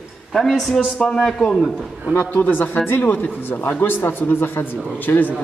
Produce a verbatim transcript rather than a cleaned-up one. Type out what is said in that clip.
Там есть его спальная комната. Он оттуда заходили вот этот зал, а гости отсюда заходили. Вот через это.